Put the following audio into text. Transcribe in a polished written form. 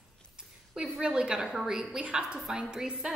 We've really got to hurry. We have to find 3 cents.